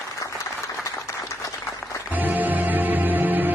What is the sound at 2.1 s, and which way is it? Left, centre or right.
Music, right.